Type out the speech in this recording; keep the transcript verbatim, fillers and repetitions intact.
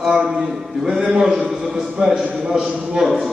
Армії, і ви не можете забезпечити наших хлопців.